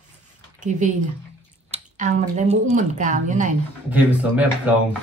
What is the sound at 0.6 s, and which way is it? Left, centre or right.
Speech, right.